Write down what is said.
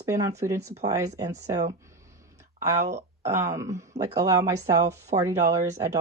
Spend on food and supplies, and so I'll like allow myself $40 at